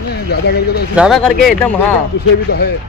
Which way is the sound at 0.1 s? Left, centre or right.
Left.